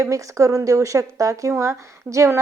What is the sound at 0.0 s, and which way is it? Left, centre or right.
A woman's voice, right.